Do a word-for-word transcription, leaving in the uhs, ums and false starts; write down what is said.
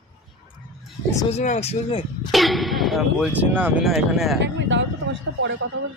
Excuse me, excuse me, বলছি না, আমি না এখানে এক মিনিট দাও তো, তোমার সাথে পরে কথা বলছি।